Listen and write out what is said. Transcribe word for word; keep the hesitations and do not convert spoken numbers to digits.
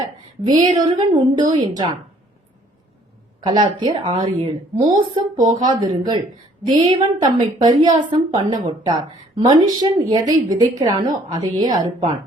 வேறொருவன் உண்டோ என்றான். கலாத்தியர் ஆறு ஏழு. மோசம் போகாதிருங்கள், தேவன் தம்மை பரியாசம் பண்ண ஒட்டார். மனுஷன் எதை விதைக்கிறானோ அதையே அறுப்பான்.